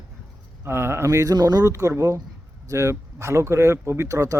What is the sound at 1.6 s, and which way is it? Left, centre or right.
Speech, right.